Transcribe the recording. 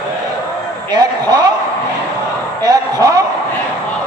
এক হওঁ, এক হওঁ।